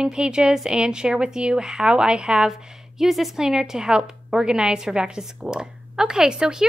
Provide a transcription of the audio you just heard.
Pages and share with you how I have used this planner to help organize for back to school. Okay, so here